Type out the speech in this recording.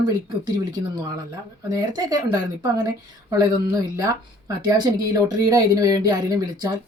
ഒത്തിരി വിളിക്കുന്നൊന്നും ആളല്ല. നേരത്തെയൊക്കെ ഉണ്ടായിരുന്നു, ഇപ്പം അങ്ങനെ ഉള്ള ഇതൊന്നും ഇല്ല. അത്യാവശ്യം എനിക്ക് ഈ ലോട്ടറിയുടെ ഇതിന് വേണ്ടി ആരെങ്കിലും വിളിച്ചാൽ.